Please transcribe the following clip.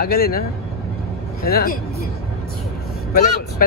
पागल है ना, है ना? पहले।